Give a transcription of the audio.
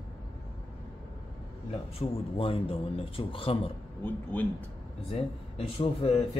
لا، شو wood window؟ انه شو خمر. Wood wind. زين، نشوف في.